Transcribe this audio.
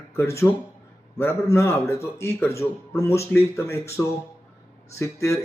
કરજો, બરાબર? ન આવડે તો ઈ કરજો, પણ મોસ્ટલી તમે 170.